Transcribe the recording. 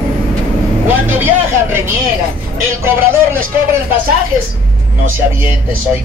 Cuando viajan, reniegan. El cobrador les cobra el pasajes. No se aviente, soy.